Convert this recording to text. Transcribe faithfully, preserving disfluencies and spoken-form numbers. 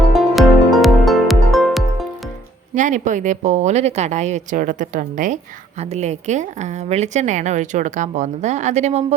ഞാനിപ്പോൾ ഇതേപോലൊരു കടായി വെച്ച് കൊടുത്തിട്ടുണ്ട്. അതിലേക്ക് വെളിച്ചെണ്ണയാണ് ഒഴിച്ചു കൊടുക്കാൻ പോകുന്നത്. അതിനു മുമ്പ്.